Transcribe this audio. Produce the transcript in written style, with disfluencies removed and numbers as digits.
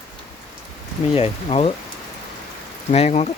ไม่ใหญ่ เอาเถอะไงมันก็